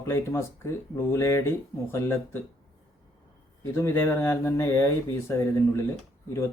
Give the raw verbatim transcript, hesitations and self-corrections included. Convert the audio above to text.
Chocolate Musk, blue lady, മുഹല്ലത്ത്. ഇതും ഇതേ പറഞ്ഞാൽ തന്നെ ഏഴ് പീസാണ് വരും ഇതിന്റെ ഉള്ളിൽ. ഇരുപത്തി.